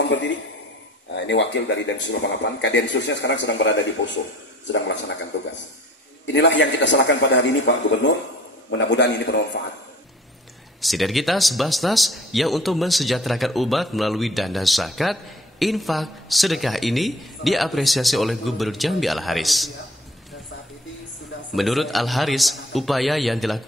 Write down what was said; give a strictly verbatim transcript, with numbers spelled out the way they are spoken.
Berdiri. Nah, ini wakil dari Densus delapan delapan. Kadensusnya sekarang sedang berada di Poso, sedang melaksanakan tugas. Inilah yang kita serahkan pada hari ini, Pak Gubernur. Mudah-mudahan ini bermanfaat. Sinergitas Baznas yang untuk mensejahterakan umat melalui dana zakat, infak, sedekah ini diapresiasi oleh Gubernur Jambi Al-Haris. Menurut Al-Haris, upaya yang dilakukan